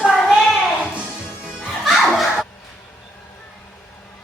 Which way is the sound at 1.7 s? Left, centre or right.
Centre.